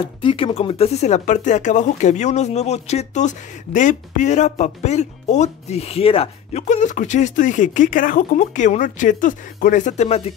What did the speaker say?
A ti que me comentaste en la parte de acá abajo que había unos nuevos Cheetos de piedra, papel o tijera. Yo cuando escuché esto dije, ¿qué carajo? ¿Cómo que unos Cheetos con esta temática?